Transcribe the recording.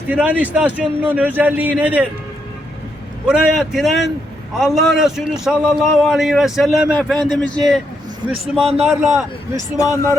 Tren istasyonunun özelliği nedir? Buraya tren Allah Resulü sallallahu aleyhi ve sellem Efendimiz'i Müslümanlara.